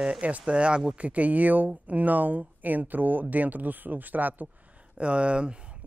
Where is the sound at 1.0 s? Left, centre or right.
Right.